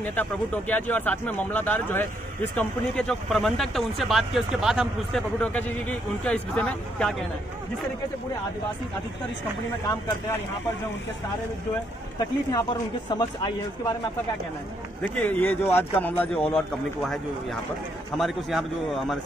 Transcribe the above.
नेता प्रभु टोकिया जी और साथ में मामलादार जो है इस कंपनी के जो प्रबंधक थे उनसे बात की। उसके बाद हम पूछते हैं प्रभु टोकिया जी की उनका इस विषय में क्या कहना है। जिस तरीके से पूरे आदिवासी अधिकतर इस कंपनी में काम करते हैं और यहाँ पर जो उनके सारे जो है तकलीफ यहाँ पर उनके समक्ष आई है, उसके बारे में आपका क्या कहना है? देखिए, ये जो आज का मामला जो all over company को है, जो यहाँ पर हमारे कुछ यहाँ पर जो हमारे।